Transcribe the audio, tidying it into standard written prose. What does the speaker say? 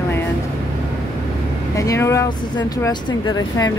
And you know what else is interesting that I found